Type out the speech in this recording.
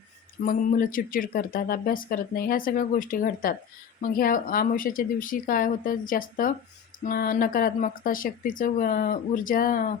मग मुलं चिडचिड करतात, अभ्यास करत नाही, ह्या सगळ्या गोष्टी घडतात. मग ह्या अमावस्येच्या दिवशी काय होतं, जास्त नकारात्मकता शक्तीचं ऊर्जा.